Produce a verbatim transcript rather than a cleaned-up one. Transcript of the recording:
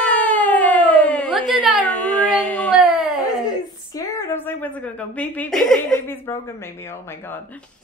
Look at that ringlet! I was getting scared. I was like, when's it gonna go beep, beep, beep, beep, maybe it's broken, maybe. Oh my god.